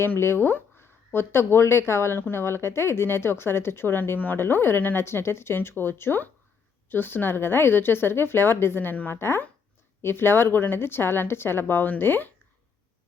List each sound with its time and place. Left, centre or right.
0.2 s a woman's voice: left